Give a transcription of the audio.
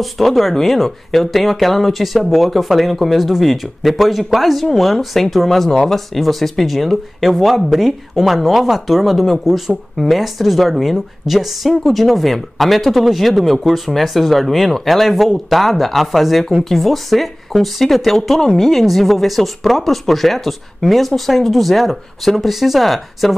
Gostou do Arduino? Eu tenho aquela notícia boa que eu falei no começo do vídeo. Depois de quase um ano sem turmas novas e vocês pedindo, eu vou abrir uma nova turma do meu curso Mestres do Arduino, dia 5 de novembro. A metodologia do meu curso Mestres do Arduino, ela é voltada a fazer com que você consiga ter autonomia em desenvolver seus próprios projetos, mesmo saindo do zero. Você não